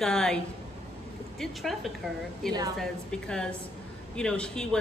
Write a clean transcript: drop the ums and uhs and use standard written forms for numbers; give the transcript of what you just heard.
Guy did traffic her in a sense because, you know, he